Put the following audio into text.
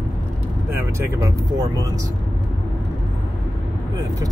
That would take about 4 months. Yeah,